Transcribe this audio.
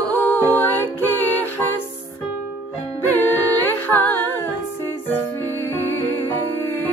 اوعك يحس باللي حاسس فيه.